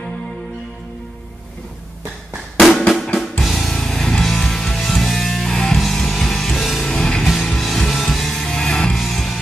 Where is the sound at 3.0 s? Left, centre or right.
Centre.